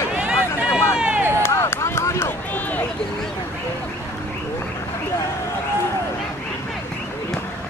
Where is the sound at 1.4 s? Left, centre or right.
Left.